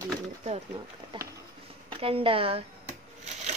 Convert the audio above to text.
തുറന്നു നോക്കട്ടെ. കണ്ടോ?